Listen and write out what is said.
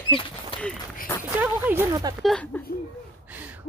Picture ko kayo dyan, oh, tatlo.